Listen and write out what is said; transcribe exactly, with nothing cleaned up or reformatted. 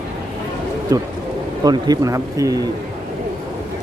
จุด ต้นคลิปนะครับที่